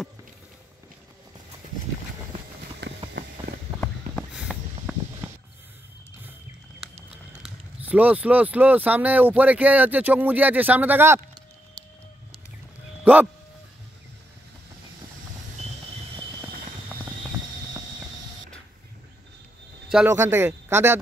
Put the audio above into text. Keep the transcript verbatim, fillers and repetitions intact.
Slow slow slow, সামনে উপরে কে হচ্ছে চোখ মুজিয়ে আছে, সামনে দেখা। গপ। চলো ওখান থেকে কাঁধে হাত।